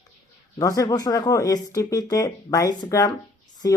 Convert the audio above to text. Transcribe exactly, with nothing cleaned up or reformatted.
দশের প্রশ্ন দেখো, এসটিপিতে বাইশ গ্রাম। সি।